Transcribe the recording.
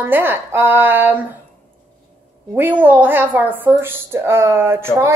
On that, we will have our first try.